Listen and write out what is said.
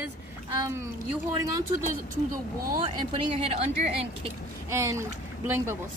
You holding on to the wall and putting your head under and kick and blowing bubbles.